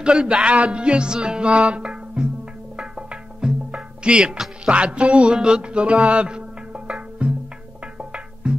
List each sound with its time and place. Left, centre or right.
0.0 s music: centre